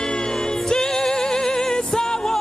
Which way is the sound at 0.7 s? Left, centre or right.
Centre.